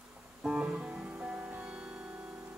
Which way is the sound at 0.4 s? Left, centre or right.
Centre.